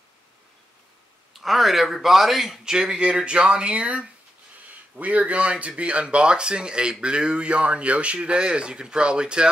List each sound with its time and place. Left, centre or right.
1.3 s a man's voice: centre